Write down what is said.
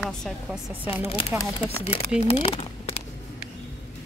Alors c'est à quoi ça? C'est 1,49 €, c'est des penne.